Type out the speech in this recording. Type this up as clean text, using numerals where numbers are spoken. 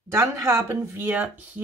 Dann haben wir hier